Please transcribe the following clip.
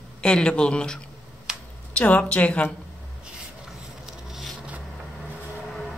50 bulunur. Cevap Ceyhan.